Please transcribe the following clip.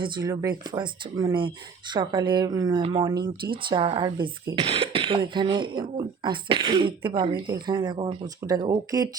ছিল ব্রেকফাস্ট, মানে সকালের মর্নিং টি, চা আর বিস্কিট। তো এখানে আস্তে আস্তে দেখতে পাবে। তো এখানে দেখো আমার পুচকুটাকে ওকে।